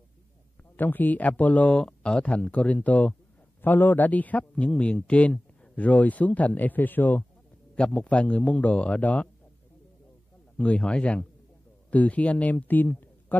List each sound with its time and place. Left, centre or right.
0.7 s a man's voice: left
10.6 s speech: centre